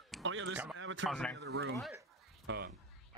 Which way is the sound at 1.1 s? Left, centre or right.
Centre.